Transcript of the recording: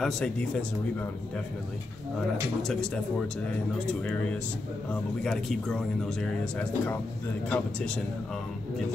I'd say defense and rebounding, definitely. And I think we took a step forward today in those two areas, but we got to keep growing in those areas as the competition gets.